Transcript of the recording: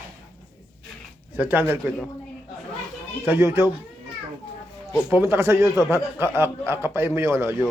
Sa channel ko ito. Sa YouTube. Pumunta ka sa YouTube, kapain mo yung ano, yung